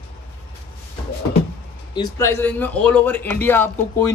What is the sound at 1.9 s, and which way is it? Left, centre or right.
A man's voice, centre.